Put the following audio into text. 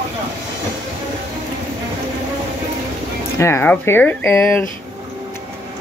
Now, up here is